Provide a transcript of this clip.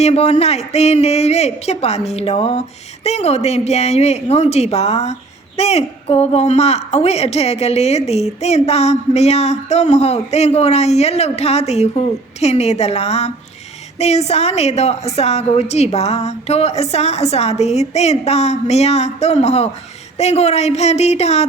ပြင်ပေါ်၌သင်နေ၍ဖြစ်ပါမည်လော။သင့်ကိုသင်ပြန်၍ငုံ့ကြည့်ပါ။သင့်ကိုယ်ပေါ်မှအဝတ်အထည်ကလေးသည်သင့်သားမယားသို့မဟုတ်သင်ကိုယ်တိုင်ရက်လုပ်ထားသည်ဟုထင်နေသလား။သင်စားနေသောအစာကိုကြည့်ပါ။ထိုအစားအစာသည်သင့်သားမယားသို့မဟုတ်သင်ကိုယ်တိုင်ဖန်တီးထား